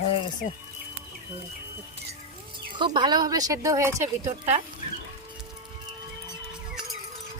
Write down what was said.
হয়ে গেছে। খুব ভালোভাবে সেদ্ধ হয়েছে ভিতরটা।